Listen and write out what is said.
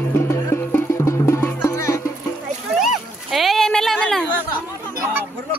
ఏ మెల్ల మెల్ల.